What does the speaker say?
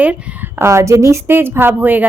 যে নিস্তেজ ভাব হয়ে গেছে।